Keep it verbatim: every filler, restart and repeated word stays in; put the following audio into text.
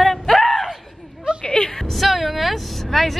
Oké. Zo jongens, wij